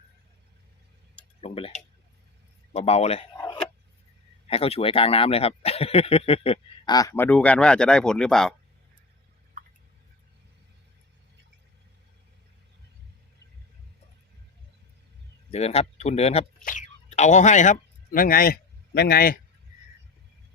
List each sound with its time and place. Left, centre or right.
1.4 s speech: left
3.3 s a sound: centre
4.4 s speech: left; by 8.5 s centre
15.4 s speech: left